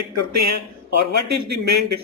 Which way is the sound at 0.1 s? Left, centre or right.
Right.